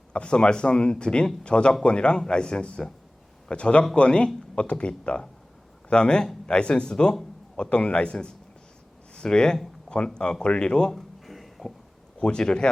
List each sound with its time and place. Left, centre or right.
0.1 s speech: centre
10.9 s a sound: centre
12.2 s speech: centre